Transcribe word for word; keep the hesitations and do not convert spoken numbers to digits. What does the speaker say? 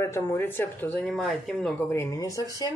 Этому рецепту занимает немного времени совсем.